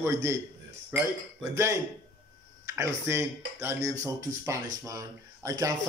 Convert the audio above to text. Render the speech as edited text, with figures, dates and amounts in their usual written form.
I did, Yes. right? But then I was saying that name sounds too Spanish, man. I can't.